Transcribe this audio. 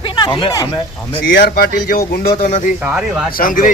અમે સીઆર પાટીલ જેવો ગુંડો તો નથી. સારી વાત. સંઘવી.